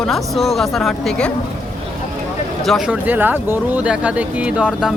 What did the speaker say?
না চৌগাছার হাট থেকে, যশোর জেলা। গরু দেখা দেখি দরদাম।